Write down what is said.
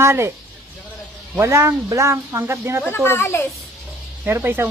Tanghali. Walang blank hanggat di Walang natutulog. aalis. Meron pa isang.